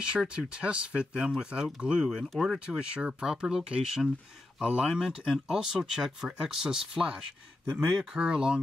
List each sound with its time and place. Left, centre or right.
0.1 s speech: centre
7.8 s speech: centre